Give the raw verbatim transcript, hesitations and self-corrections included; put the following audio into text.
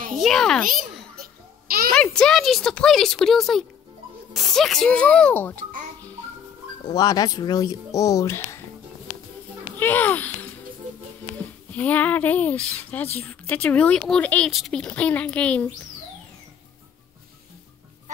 Yeah. My dad used to play this when he was like six years old. Wow, that's really old. Yeah. Yeah, it is. That's that's a really old age to be playing that game.